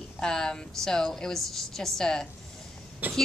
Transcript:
So it was just a